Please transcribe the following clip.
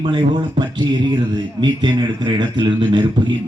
மலை போல பற்றி எரிகிறது. மீத்தேன் எடுக்கிற இடத்திலிருந்து நெருப்பு.